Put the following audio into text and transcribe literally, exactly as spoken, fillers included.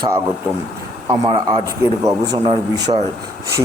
স্বাগতম। আমার আজকের গবেষণার বিষয়।